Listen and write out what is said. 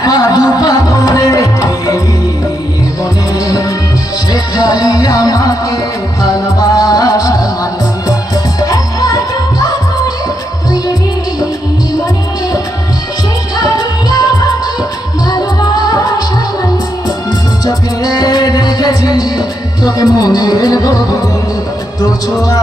পা দুপা করে তুই এলি মনে, শেখালি আমাকে ভালোবাসার মানে। এক পা দুপা করে তুই এলি মনে, শেখালি আমাকে ভালোবাসার মানে। দু চোখে দেখেছি তোকে মনের গভীরে, তোর ছোঁয়া।